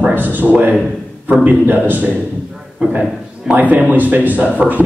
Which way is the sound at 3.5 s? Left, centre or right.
Right.